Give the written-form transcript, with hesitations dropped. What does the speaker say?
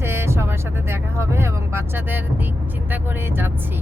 সবার সাথে দেখা হবে এবং বাচ্চাদের দিক চিন্তা করে যাচ্ছি।